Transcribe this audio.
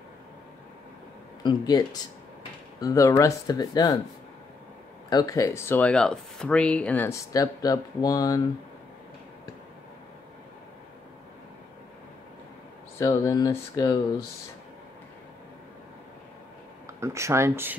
And get the rest of it done. Okay, so I got 3 and then stepped up 1. So then this goes, I'm trying to